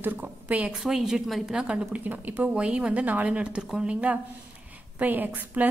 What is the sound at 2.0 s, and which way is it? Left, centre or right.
A woman's voice, right.